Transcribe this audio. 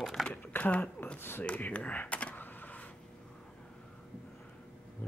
Get the cut. Let's see here.